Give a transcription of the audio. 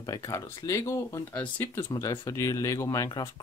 Bei Carlos Lego und als siebtes Modell für die Lego Minecraft.